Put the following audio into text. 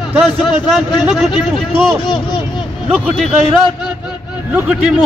تاسو په ځان کې لکوټي پښتو، لکوټي غیرت، لکوټي.